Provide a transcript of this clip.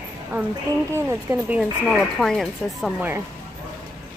I'm thinking it's going to be in small appliances somewhere.